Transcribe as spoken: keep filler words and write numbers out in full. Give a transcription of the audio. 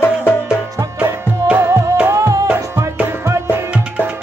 چھکے پوش پھتہِ پھتہِ۔